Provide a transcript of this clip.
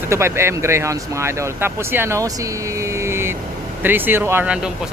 25M Greyhounds mga idol. Tapos si ano, si 30R nandun po sa